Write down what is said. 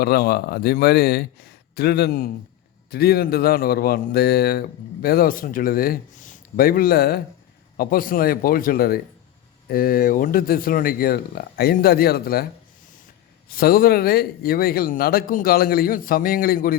வர்றான். அதே மாதிரி திருடன் திடீரென்று தான் வருவான். இந்த வேதவசனம் சொல்லுது. பைபிளில் அப்போஸ்தலனாகிய பவுல் சொல்கிறாரு, 1 தெசலோனிக்கேயர் 5 அதிகாரத்தில், சகோதரரே, இவைகள் நடக்கும் காலங்களையும் சமயங்களையும் குறித்து.